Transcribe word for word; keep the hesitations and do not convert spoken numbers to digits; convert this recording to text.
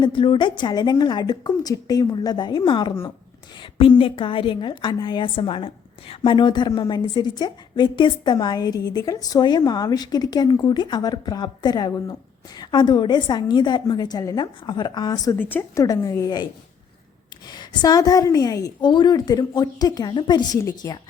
ത്തിലൂടെ ചലനങ്ങൾ അടുക്കും ചിട്ടയുമുള്ളതായി മാറുന്നു. പിന്നെ കാര്യങ്ങൾ അനായാസമാണ്. മനോധർമ്മമനുസരിച്ച് വ്യത്യസ്തമായ രീതികൾ സ്വയം ആവിഷ്കരിക്കാൻ കൂടി അവർ പ്രാപ്തരാകുന്നു. അതോടെ സംഗീതാത്മക ചലനം അവർ ആസ്വദിച്ച് തുടങ്ങുകയായി. സാധാരണയായി ഓരോരുത്തരും ഒറ്റയ്ക്കാണ് പരിശീലിക്കുക.